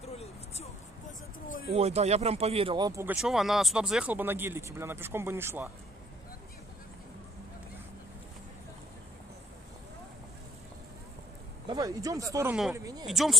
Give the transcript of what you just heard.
Ой, да, я прям поверил. Алла Пугачева, она сюда бы заехала бы на гелике, бля, она пешком бы не шла. Давай, идем в сторону. Идем в